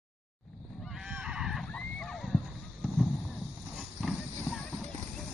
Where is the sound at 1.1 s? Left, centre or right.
Centre.